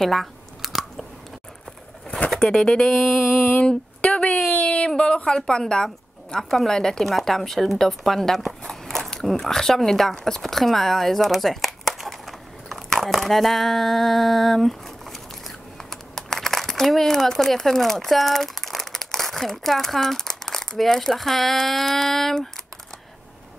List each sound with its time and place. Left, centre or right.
0.0 s chewing: centre
2.0 s bird: left
2.3 s speech: centre
3.3 s a sound: left
3.6 s a sound: left
4.5 s speech: left; by 22.5 s centre